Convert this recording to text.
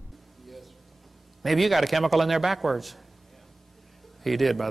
Maybe you got a chemical in there backwards. He did, by